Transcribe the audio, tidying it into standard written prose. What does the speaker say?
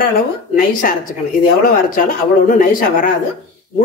அளவு நைஸாக அரைச்சிக்கணும். இது எவ்வளோ அரைச்சாலும் அவ்வளோ ஒன்றும் நைஸாக வராது.